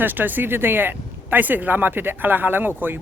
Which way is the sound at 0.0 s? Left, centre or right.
Right.